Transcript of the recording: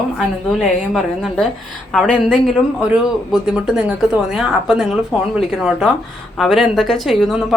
അനന്തവും ലേഖയും പറയുന്നുണ്ട്, അവിടെ എന്തെങ്കിലും ഒരു ബുദ്ധിമുട്ട് നിങ്ങൾക്ക് തോന്നിയാൽ അപ്പം നിങ്ങൾ ഫോൺ വിളിക്കണം കേട്ടോ, അവരെന്തൊക്കെ ചെയ്യുന്നൊന്നും.